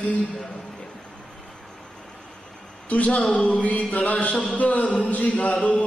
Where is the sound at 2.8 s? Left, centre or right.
Left.